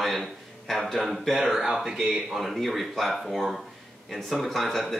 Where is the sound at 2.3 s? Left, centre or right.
Centre.